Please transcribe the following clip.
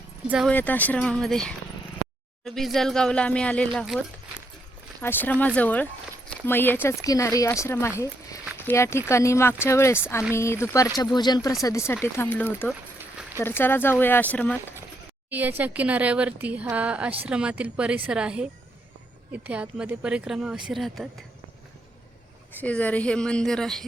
जाऊयात आश्रमामध्ये. बिजलगावला आम्ही आलेलो आहोत. आश्रमाजवळ मैयाच्याच किनारी आश्रम आहे. या ठिकाणी मागच्या वेळेस आम्ही दुपारच्या भोजन प्रसादीसाठी थांबलो होतो. तर चला जाऊया आश्रमात. याच्या किनाऱ्यावरती हा आश्रमातील परिसर आहे. इथे आतमध्ये परिक्रमा अशी राहतात. शेजारी हे मंदिर आहे.